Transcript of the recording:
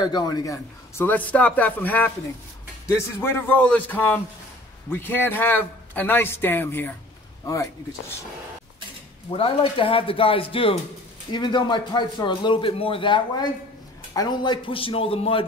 Going again. So let's stop that from happening. This is where the rollers come. We can't have an ice dam here. All right, you can just. What I like to have the guys do, even though my pipes are a little bit more that way, I don't like pushing all the mud.